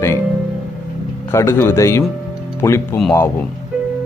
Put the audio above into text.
கடுகு விதையும் புளிப்பு மாவும்.